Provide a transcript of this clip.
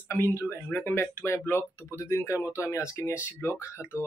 আমি Indra and welcome back to my blog. তো প্রতিদিনকার মতো আমি আজকে নিয়ে আসছি ব্লগ। তো।